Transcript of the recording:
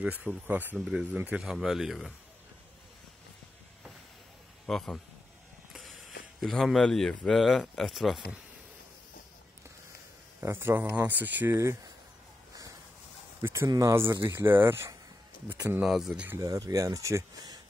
Respublikasının prezidenti İlham Əliyevə. Baxın. İlham Əliyev və ətrafı. Ətrafı hansı ki, bütün nazirliklər, yəni ki,